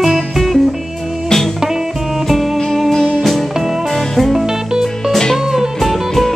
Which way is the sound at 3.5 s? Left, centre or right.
Centre.